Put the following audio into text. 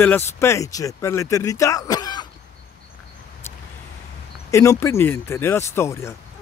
Della specie per l'eternità. E non per niente nella storia.